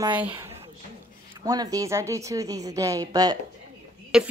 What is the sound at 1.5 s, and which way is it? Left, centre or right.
Speech, centre.